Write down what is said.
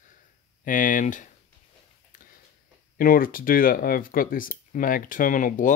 And in order to do that, I've got this mag terminal block.